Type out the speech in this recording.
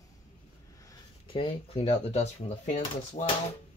Okay, cleaned out the dust from the fans as well.